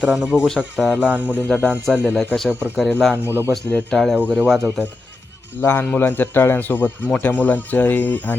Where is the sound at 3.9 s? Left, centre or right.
Centre.